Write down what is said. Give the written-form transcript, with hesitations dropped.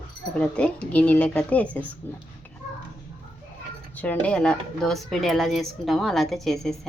ఇప్పుడైతే గిన్నెలోకి అయితే వేసేసుకుందాం. చూడండి ఎలా దోసపిండి ఎలా చేసుకుంటామో అలా అయితే చేసేసాను.